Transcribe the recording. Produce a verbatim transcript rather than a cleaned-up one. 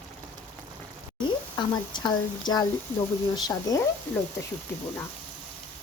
আমার ঝাল ঝাল লোভনীয় স্বাদের লইট্টা শুটকি বোনা।